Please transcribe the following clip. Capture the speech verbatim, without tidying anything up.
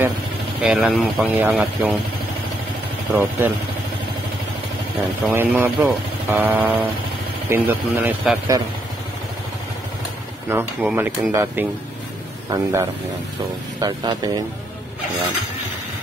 Kailan mo pang iangat yung throttle. Yan. So ngayon mga bro, uh, pindot mo na lang yung starter, no? Bumalik yung dating andar. Yan. So start natin. Ayan.